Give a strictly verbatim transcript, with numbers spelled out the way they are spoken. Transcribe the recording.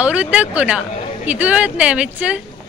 අවුරුද්දක් වුණා. හිතුවත් නෑ මෙච්චර.